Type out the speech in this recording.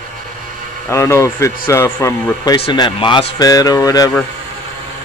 I don't know if it's from replacing that MOSFET or whatever.